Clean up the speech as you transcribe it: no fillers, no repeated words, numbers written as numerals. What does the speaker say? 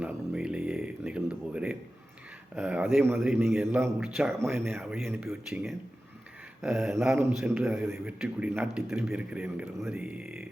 நான் உண்மையிலேயே நிகழ்ந்து போகிறேன். அதே மாதிரி நீங்கள் எல்லாம் உற்சாகமாக என்னை வழி அனுப்பி வச்சிங்க. நானும் சென்று அதை வெற்றி கொடி நாட்டி திரும்பி இருக்கிறேங்கிற மாதிரி.